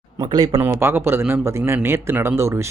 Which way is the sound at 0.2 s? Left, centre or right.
Right.